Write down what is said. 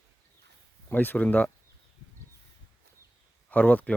ಮೈಸೂರಿಂದ 60 ಕಿಲೋಮೀಟರ್.